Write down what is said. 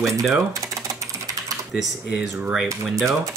Window. This is right window.